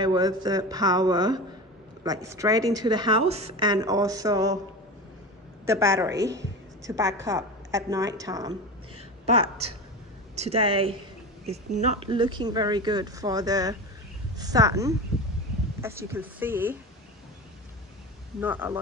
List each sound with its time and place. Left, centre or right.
0.0 s a woman's voice: centre
5.7 s a woman's voice: centre
6.1 s a woman's voice: right
6.9 s a woman's voice: centre
9.4 s a woman's voice: right
10.3 s a woman's voice: right
18.4 s a woman's voice: centre